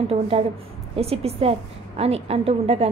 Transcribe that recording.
అంటూ ఉంటాడు. ACP sir అని అంటూ ఉండగానే.